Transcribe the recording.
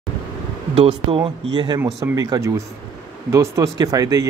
दोस्तों ये है मौसम्बी का जूस। दोस्तों इसके फ़ायदे ये।